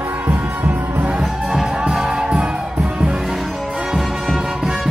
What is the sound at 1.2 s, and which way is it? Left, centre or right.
Music, centre.